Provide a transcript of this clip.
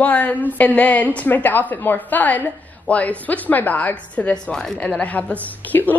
Ones. And then to make the outfit more fun, well, I switched my bags to this one, and then I have this cute little